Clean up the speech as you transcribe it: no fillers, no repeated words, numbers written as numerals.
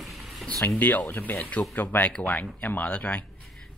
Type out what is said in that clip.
Sành điệu cho mẹ chụp cho vài kiểu ảnh, em mở ra cho anh.